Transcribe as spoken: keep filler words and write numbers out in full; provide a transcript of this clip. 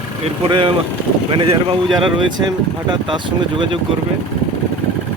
এরপরে ম্যানেজার বাবু যারা রয়েছেন ভাটার, তার সঙ্গে যোগাযোগ করবে।